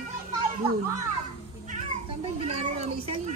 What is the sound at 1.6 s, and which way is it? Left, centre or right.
Speech, right.